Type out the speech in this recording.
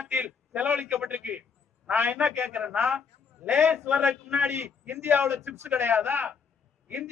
செலவழிக்கப்பட்டிருக்கு. நான் என்ன கேக்குறேன்னா, லேஸ் வர்றதுக்கு முன்னாடி இந்தியாவுல சிப்ஸ் கிடையாதா?